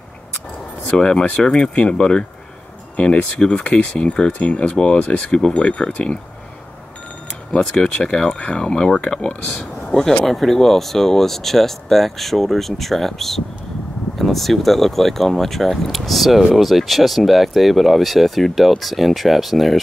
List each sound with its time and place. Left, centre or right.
0.9 s speech: centre
7.5 s speech: centre